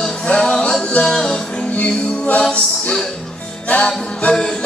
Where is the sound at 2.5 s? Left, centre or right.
Left.